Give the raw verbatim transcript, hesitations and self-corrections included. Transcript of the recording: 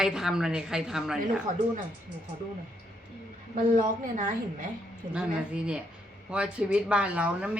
รทำละเนี่ยใครทำละ ไหนหนู เนี่ย ขอดูหน่อยหนูขอดูหน่อย มันล็อกเนี่ยนะเห็นไหมเห็น นั่น ไหม น่ะสิเนี่ยเพราะชีวิตบ้านเรานะไม่